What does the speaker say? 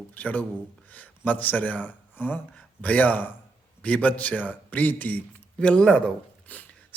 ಸೆಡವು, ಮತ್ಸರ, ಭಯ, ಬೀಭತ್ಸ, ಪ್ರೀತಿ ಇವೆಲ್ಲ ಅದಾವು.